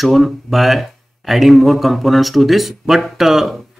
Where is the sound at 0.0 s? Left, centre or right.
Centre.